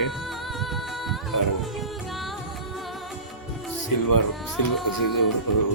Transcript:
பாருங்க, சில்வர்.